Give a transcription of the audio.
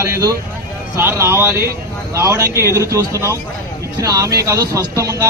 లేదు సార్ రావాలి, రావడానికి ఎదురు చూస్తున్నాం. ఇచ్చిన హామీ కాదు, స్పష్టంగా.